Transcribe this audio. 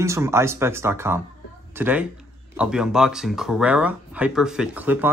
From iSpecs.com. Today, I'll be unboxing Carrera Hyperfit Clip-On